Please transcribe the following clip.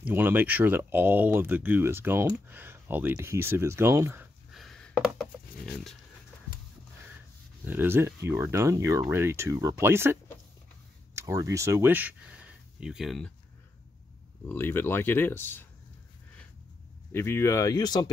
You want to make sure that all of the goo is gone, all the adhesive is gone, and that is it. You are done. You are ready to replace it, or if you so wish, you can leave it like it is. If you use something